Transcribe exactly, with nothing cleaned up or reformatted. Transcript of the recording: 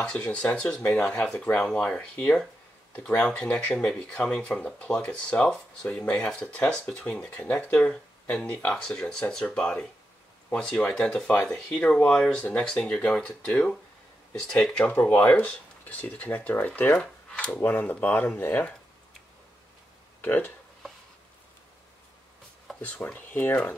Oxygen sensors may not have the ground wire here. The ground connection may be coming from the plug itself, so you may have to test between the connector and the oxygen sensor body. Once you identify the heater wires, the next thing you're going to do is take jumper wires. You can see the connector right there. So one on the bottom there. Good. This one here on